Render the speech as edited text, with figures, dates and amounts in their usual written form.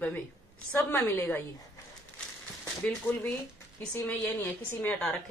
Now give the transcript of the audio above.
में, सब में मिलेगा ये, बिल्कुल भी किसी में ये नहीं है किसी में हटा रखा।